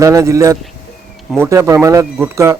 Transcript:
बुलढाणा जिल्ह्यात मोठ्या प्रमाणात गुटखा.